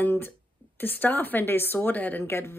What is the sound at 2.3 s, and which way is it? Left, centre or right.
Speech, left.